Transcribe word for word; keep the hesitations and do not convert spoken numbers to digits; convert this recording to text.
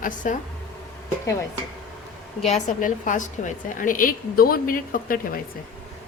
असा ठेवायचा. गॅस आपल्याला फास्ट ठेवायचा आहे आणि एक दोन मिनिट फक्त ठेवायचं आहे.